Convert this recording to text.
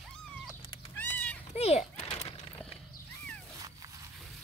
នេះ។